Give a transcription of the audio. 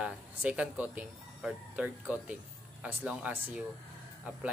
Second coating or third coating, as long as you apply.